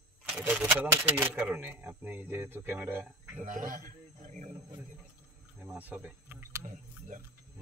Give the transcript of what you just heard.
এটা গোছালাম তো ইয়ের কারণে, আপনি যেহেতু ক্যামেরা না, আমি ওর উপর দিয়ে মাছ হবে। যান।